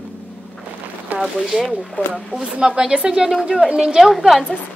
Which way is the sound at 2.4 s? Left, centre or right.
Centre.